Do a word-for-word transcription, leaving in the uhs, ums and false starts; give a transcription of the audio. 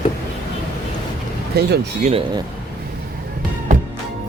텐션 죽이네.